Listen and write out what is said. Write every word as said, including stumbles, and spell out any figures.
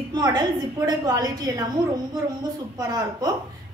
Model ஜிப்போட quality எல்லாமும் ரொம்ப ரொம்ப சூப்பராக இருக்கும்.